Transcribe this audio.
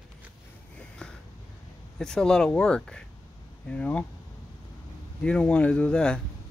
It's a lot of work, you know. You don't want to do that.